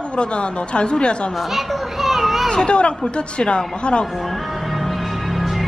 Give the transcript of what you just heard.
그러잖아. 너 잔소리 하잖아. 섀도우 해. 섀도우랑 볼터치랑 뭐 하라고.